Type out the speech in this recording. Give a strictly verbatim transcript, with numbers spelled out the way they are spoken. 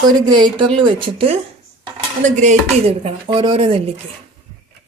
ഒരു ഗ്രേറ്ററിൽ വെച്ചിട്ട് ഒന്ന് ഗ്രേറ്റ് ചെയ്തെടുക്കണം ഓരോരോ നെല്ലിക്ക.